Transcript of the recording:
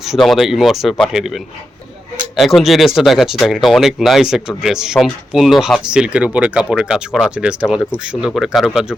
শুধু আমাদের ইমো হোয়াটসঅ্যাপে পাঠিয়ে দিবেন। এখন যে ড্রেসটা দেখাচ্ছি দেখেন, এটা অনেক নাইস একটা ড্রেস, সম্পূর্ণ হাফ সিল্কের উপরে কাপড়ের কাজ করা আছে। ড্রেসটার মধ্যে খুব সুন্দর করে কারুকার্য।